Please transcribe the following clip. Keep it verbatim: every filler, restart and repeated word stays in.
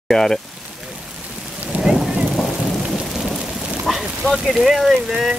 Got it. It's fucking hailing, man.